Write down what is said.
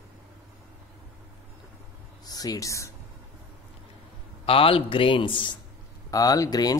Seeds. All grains.